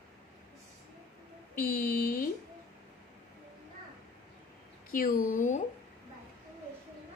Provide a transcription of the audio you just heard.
P, Q.